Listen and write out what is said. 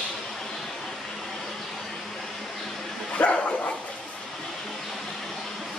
(no speech)